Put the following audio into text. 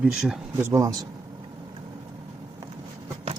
Більше дисбаланс.